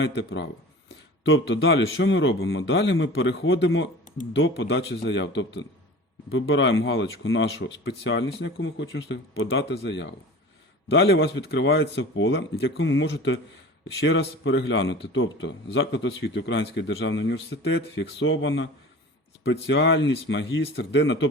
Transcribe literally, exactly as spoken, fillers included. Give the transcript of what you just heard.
Маєте право. Тобто далі що ми робимо? Далі ми переходимо до подачі заяв. Тобто вибираємо галочку нашу спеціальність, на яку ми хочемо подати заяву. Далі у вас відкривається поле, в якому можете ще раз переглянути. Тобто заклад освіти Український державний університет, фіксована, спеціальність, магістр, де на.